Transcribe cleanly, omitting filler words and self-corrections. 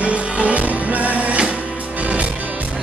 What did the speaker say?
Op mij.